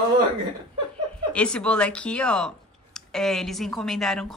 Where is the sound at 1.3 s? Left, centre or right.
Centre.